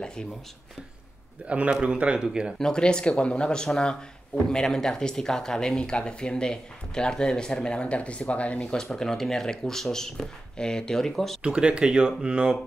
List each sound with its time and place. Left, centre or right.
0.0 s speech: centre
1.4 s speech: right
2.6 s speech: centre
8.6 s speech: centre
11.4 s speech: centre